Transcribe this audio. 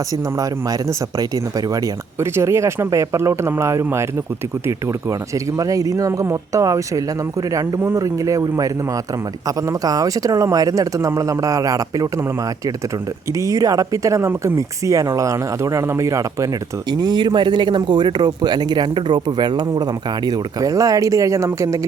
നമ്മൾ ആ ഒരു മരുന്ന് സെപ്പറേറ്റ് ചെയ്യുന്ന പരിപാടിയാണ്. ഒരു ചെറിയ കഷ്ണം പേപ്പറിലോട്ട് നമ്മൾ ആ ഒരു മരുന്ന് കുത്തി കുത്തി ഇട്ട് കൊടുക്കുകയാണ്. ശരിക്കും പറഞ്ഞാൽ ഇതിൽ നിന്ന് നമുക്ക് മൊത്തം ആവശ്യമില്ല, നമുക്കൊരു 2-3 റിങ്ങിലെ ഒരു മരുന്ന് മാത്രം മതി. അപ്പം നമുക്ക് ആവശ്യത്തിനുള്ള മരുന്നെടുത്ത് നമ്മൾ നമ്മുടെ ആ ഒരു അടപ്പിലോട്ട് നമ്മൾ മാറ്റിയെടുത്തിട്ടുണ്ട്. ഇത് ഈ ഒരു അടപ്പിൽ തന്നെ നമുക്ക് മിക്സ് ചെയ്യാനുള്ളതാണ്. അതുകൊണ്ടാണ് നമ്മൾ ഈ ഒരു അടപ്പ് തന്നെ എടുത്തത്. ഇനി ഈ ഒരു മരുന്നിലേക്ക് നമുക്ക് ഒരു ഡ്രോപ്പ് അല്ലെങ്കിൽ 2 ഡ്രോപ്പ് വെള്ളം കൂടെ നമുക്ക് ആഡ് ചെയ്ത് കൊടുക്കാം. വെള്ളം ആഡ് ചെയ്ത് കഴിഞ്ഞാൽ നമുക്ക് എന്തെങ്കിലും